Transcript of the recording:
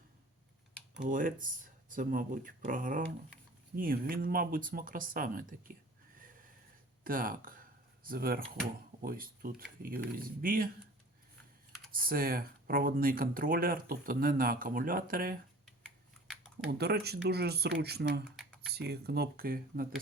LEDs, це, мабуть, програма. Ні, він, мабуть, з макросами такі. Так, зверху ось тут USB. Це проводний контролер, тобто не на акумуляторі. О, до речі, дуже зручно ці кнопки натискати.